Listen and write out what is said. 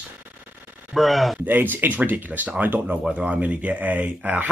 Bruh. It's ridiculous. I don't know whether I'm going to get a